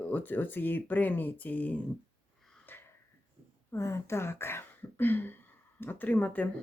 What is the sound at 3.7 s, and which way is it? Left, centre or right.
Speech, left.